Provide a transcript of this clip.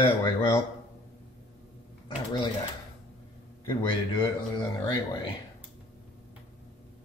That way. Well, not really a good way to do it other than the right way.